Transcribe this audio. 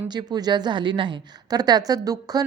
पूजा झाली नाही तर त्याचं दुःख.